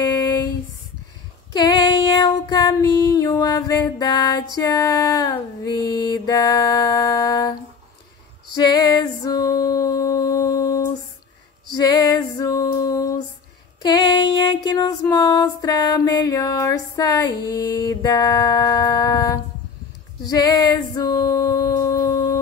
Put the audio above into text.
Quem é o caminho, a verdade, a vida? Jesus, Jesus. Quem é que nos mostra a melhor saída? Jesus.